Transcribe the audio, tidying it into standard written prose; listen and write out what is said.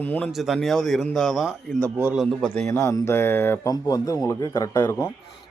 3 inch தண்ணியாவது இருந்தால் தான் இந்த போரில் வந்து பார்த்திங்கன்னா அந்த பம்ப் வந்து உங்களுக்கு கரெக்டாக இருக்கும்.